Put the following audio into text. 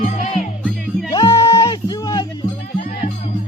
Jai Shivaji.